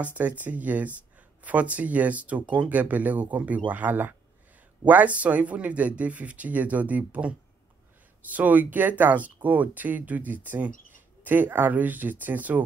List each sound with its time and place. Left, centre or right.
0.0 s speech: right